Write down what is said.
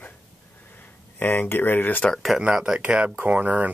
and get ready to start cutting out that cab corner and